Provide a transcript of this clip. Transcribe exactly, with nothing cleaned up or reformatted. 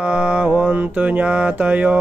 Hontu ñātayo.